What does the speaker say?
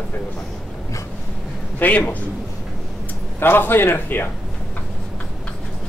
Hace 2 años. Seguimos. Trabajo y energía.